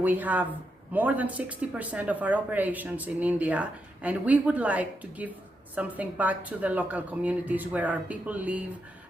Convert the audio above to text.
We have more than 60% of our operations in India, and we would like to give something back to the local communities where our people live.